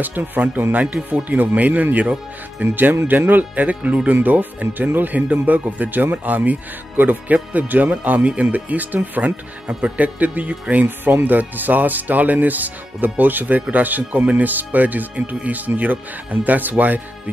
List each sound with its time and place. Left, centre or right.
0.0 s speech: right
9.7 s speech: right